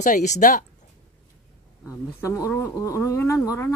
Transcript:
Sa isda. Ah, basta mo uruyunan mo na.